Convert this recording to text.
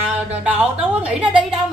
Đồ tao có nghĩ nó đi đâu.